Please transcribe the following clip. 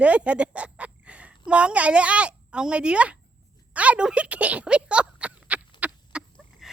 ด้ออย่าเด้อ มองใหญ่เลยไอ้เอาไงดีวะ ไอ้ดูพี่เก๋พี่โคก